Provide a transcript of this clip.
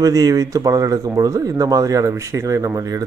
அதிபதியை வைத்து பலன் எடுக்கும் பொழுது இந்த மாதிரியான விஷயங்களை நம்ம எடுத்து.